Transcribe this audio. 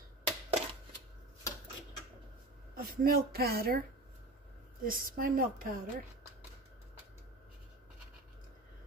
Of milk powder. This is my milk powder.